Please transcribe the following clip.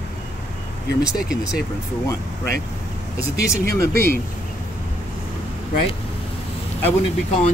You're mistaking this apron for one, right? As a decent human being, right? I wouldn't be calling